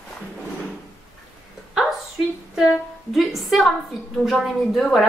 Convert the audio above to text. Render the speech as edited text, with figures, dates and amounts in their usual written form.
Ensuite, du sérum Phi. Donc j'en ai mis deux, voilà,